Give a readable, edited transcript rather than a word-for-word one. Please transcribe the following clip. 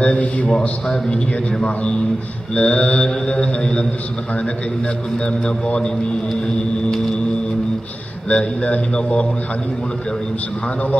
آله وأصحابه أجمعين. لا إله إلا أنت سبحانك إنا كنا من الظالمين. لا إله إلا الله الحليم الكريم. سبحان الله.